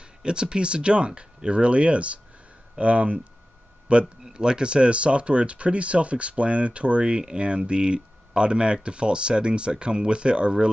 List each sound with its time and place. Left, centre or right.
0.2 s speech: right
4.2 s speech: centre